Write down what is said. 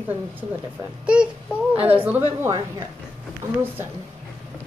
Something different. There's more. There's a little bit more. Here. Almost done.